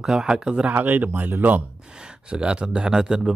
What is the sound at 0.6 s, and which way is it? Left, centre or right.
Speech, right.